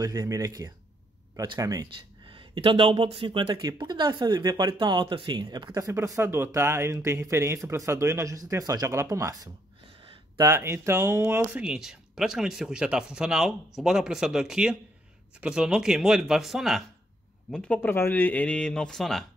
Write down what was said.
Vermelho aqui, praticamente. Então dá 1.50 aqui. Por que dá essa VCore tão alta assim? É porque tá sem processador, tá? Ele não tem referência, o processador e não ajusta a tensão, joga lá pro máximo. Tá? Então é o seguinte, praticamente o circuito já tá funcional. Vou botar o processador aqui. Se o processador não queimou, ele vai funcionar. Muito pouco provável ele não funcionar.